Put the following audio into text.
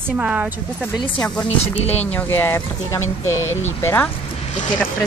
C'è questa bellissima cornice di legno che è praticamente libera e che rappresenta.